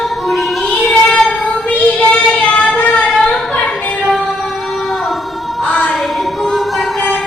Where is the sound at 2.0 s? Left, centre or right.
Left.